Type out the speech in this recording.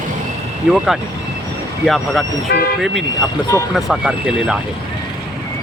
युवकांनी, या भागातील शिवप्रेमींनी आपलं स्वप्न साकार केलेलं आहे.